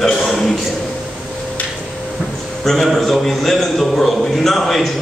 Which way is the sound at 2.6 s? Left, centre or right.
Centre.